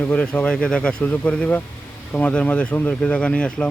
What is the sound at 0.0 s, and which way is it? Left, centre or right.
Speech, centre.